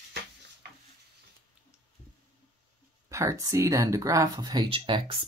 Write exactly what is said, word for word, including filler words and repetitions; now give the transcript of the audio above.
Part C then, the graph of h x.